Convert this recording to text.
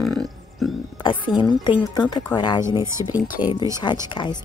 Assim, eu não tenho tanta coragem nesses brinquedos radicais.